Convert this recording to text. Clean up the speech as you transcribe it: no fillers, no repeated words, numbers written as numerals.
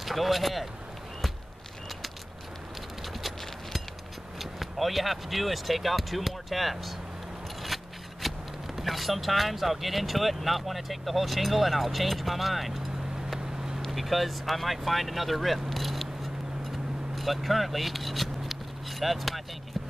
Go ahead. All you have to do is take out two more tabs. Now sometimes I'll get into it and not want to take the whole shingle, and I'll change my mind because I might find another rip. But currently, that's my thinking.